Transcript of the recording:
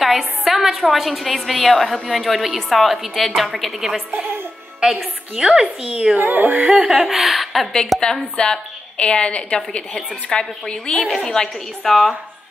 Guys so much for watching today's video. I hope you enjoyed what you saw. If you did, don't forget to give us, excuse you, a big thumbs up, and don't forget to hit subscribe before you leave if you liked what you saw.